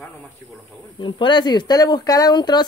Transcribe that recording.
Más chivo los sabores. Por eso, si usted le buscara un trozo.